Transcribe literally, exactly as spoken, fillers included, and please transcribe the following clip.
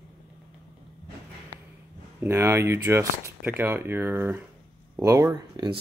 Now you just pick out your lower and